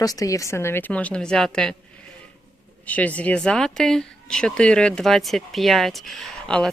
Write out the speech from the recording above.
Просто є все, навіть можна взяти щось зв'язати 4,25, але.